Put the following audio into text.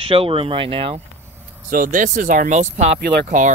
Showroom right now. So this is our most popular car.